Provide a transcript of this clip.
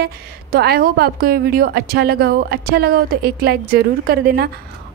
तो I hope आपको ये वीडियो अच्छा लगा हो। अच्छा लगा हो तो एक लाइक ज़रूर कर देना।